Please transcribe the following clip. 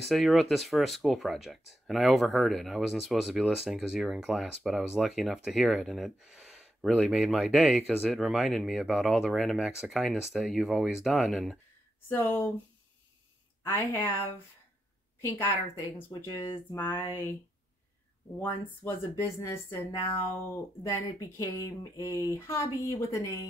You said you wrote this for a school project, and I overheard it. I wasn't supposed to be listening because you were in class, but I was lucky enough to hear it, and it really made my day because it reminded me about all the random acts of kindness that you've always done. And so I have Pink Otter Things, which is my once was a business, and now then it became a hobby with a name.